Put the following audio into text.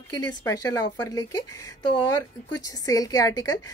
आपके लिए special offer लेके, तो और कुछ सेल के आर्टिकल।